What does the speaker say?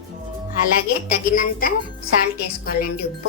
అలాగే తగినంత సాల్ట్ వేసుకోవాలండి, ఉప్పు.